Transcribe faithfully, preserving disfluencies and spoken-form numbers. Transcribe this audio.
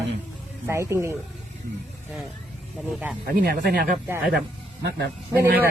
ใสติงลิง อ่าแบบนี้ก็ ไอ้มีแหนบก็ใส่แหนบครับ จ้ะ ไอ้แบบมักแบบ ไม่ ง่ายๆ